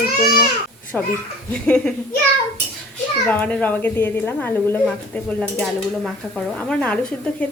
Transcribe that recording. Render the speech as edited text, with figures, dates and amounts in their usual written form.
জন্য সবই। বাবানের বাবাকে দিয়ে দিলাম আলুগুলো মাখতে, বললাম যে আলুগুলো মাখা করো। আমার না আলু সিদ্ধ খেতে।